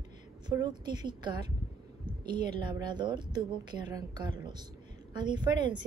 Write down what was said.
fructificar y el labrador tuvo que arrancarlos. A diferencia